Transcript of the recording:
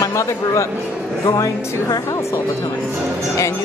My mother grew up going to her house all the time. And you